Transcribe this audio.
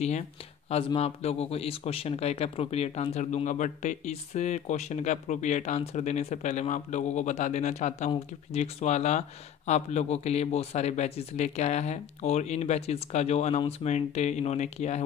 है। आज मैं आप लोगों को इस क्वेश्चन का एक अप्रोप्रिएट आंसर दूंगा, बट इस क्वेश्चन का अप्रोप्रिएट आंसर देने से पहले मैं आप लोगों को बता देना चाहता हूं कि फिजिक्स वाला आप लोगों के लिए बहुत सारे बैचेस लेके आया है और इन बैचेस का जो अनाउंसमेंट इन्होंने किया है।